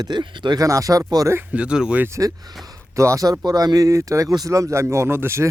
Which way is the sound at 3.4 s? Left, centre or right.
Right.